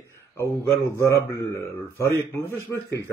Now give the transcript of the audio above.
أو قالوا ضرب الفريق، ما فيش مشكل.